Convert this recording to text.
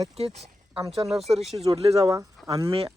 नक्कीच आमच्या नर्सरीशी जोडले जावा. आम्ही.